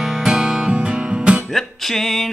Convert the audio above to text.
It changed.